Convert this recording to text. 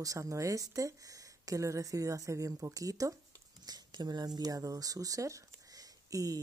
Usando este, que lo he recibido hace bien poquito, que me lo ha enviado Suser, y